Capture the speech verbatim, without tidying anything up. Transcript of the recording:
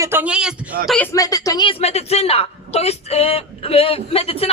To nie jest, to jest, medy, to nie jest medycyna, to jest y, y, medycyna.